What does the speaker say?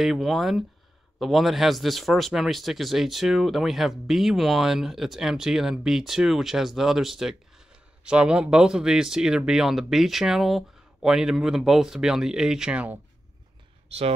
A1. The one that has this first memory stick is A2. Then we have B1, it's empty, and then B2, which has the other stick. So I want both of these to either be on the B channel, or I need to move them both to be on the A channel. So